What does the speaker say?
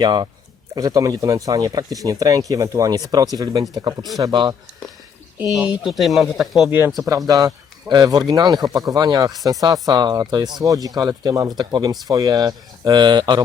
Także to będzie do nęcanie praktycznie z ręki, ewentualnie z procy, jeżeli będzie taka potrzeba. I tutaj mam, że tak powiem, co prawda w oryginalnych opakowaniach Sensasa to jest słodzik, ale tutaj mam, że tak powiem, swoje.